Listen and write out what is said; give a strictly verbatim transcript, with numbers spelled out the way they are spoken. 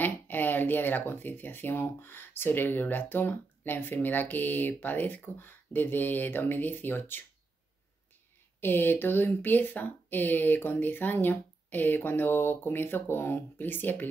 Es el Día de la Concienciación sobre el glioblastoma, la enfermedad que padezco desde dos mil dieciocho. Eh, todo empieza eh, con diez años, eh, cuando comienzo con crisis epiléptica.